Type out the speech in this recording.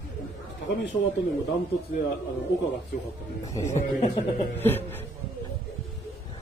高見賞はとね、もうダントツで、岡が強かったね。